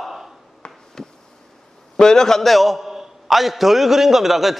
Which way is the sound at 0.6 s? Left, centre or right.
Left.